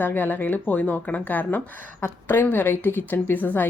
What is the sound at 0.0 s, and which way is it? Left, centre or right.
Speech, left.